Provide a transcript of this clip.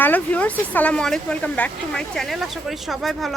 Hello viewers, আসসালামু আলাইকুম, welcome back to my channel. আশা করি সবাই ভালো।